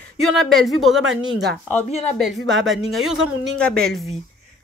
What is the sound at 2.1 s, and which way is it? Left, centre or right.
Speech, centre.